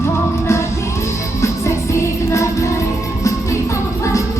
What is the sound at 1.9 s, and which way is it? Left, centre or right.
Music, left.